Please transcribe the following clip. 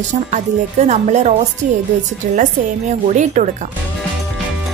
ശേഷം അതിലേക്ക് നമ്മൾ റോസ്റ്റ് ചെയ്ത് വെച്ചിട്ടുള്ള സേമിയം കൂടി ഇട്ട് കൊടുക്കാം.